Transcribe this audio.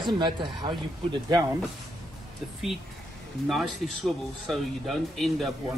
Doesn't matter how you put it down, the feet nicely swivel so you don't end up